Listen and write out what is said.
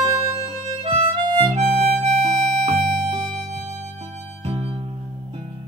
(no speech)